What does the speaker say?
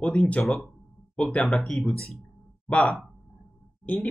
অধীন চলক বলতে আমরা কি বুঝি, বা।